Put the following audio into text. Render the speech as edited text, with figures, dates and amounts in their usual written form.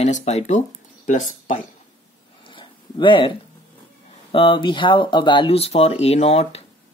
Minus pi to plus pi, where we have a values for a naught,